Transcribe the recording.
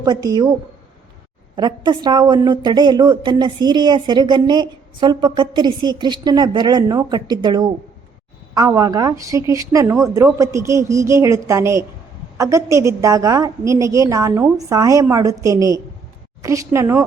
ದ್ರೌಪದಿಯು ರಕ್ತಸ್ರಾವವನ್ನು ತಡೆಯಲು ತನ್ನ ಸೀರೆಯ ಸೆರಗನ್ನೇ ಸ್ವಲ್ಪ ಕತ್ತರಿಸಿ ಕೃಷ್ಣನ ಬೆರಳನ್ನು ಕಟ್ಟಿದ್ದಳು. ಆವಾಗ ಶ್ರೀಕೃಷ್ಣನು ದ್ರೌಪದಿಗೆ ಹೀಗೆ ಹೇಳುತ್ತಾನೆ, ಅಗತ್ಯವಿದ್ದಾಗ ನಿನಗೆ ನಾನು ಸಹಾಯ ಮಾಡುತ್ತೇನೆ. ಕೃಷ್ಣನು.